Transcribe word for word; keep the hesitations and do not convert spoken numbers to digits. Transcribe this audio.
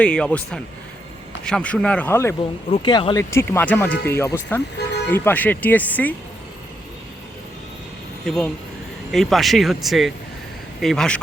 এই অবস্থান শামসুন্নাহার হল এবং রোকেয়া হলের ঠিক মাঝামাঝিতে এই অবস্থান। এই পাশে টিএসসি এবং এই পাশেই হচ্ছে এই ভাস্কর্য।